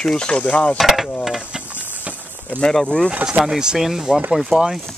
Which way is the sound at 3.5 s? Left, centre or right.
Centre.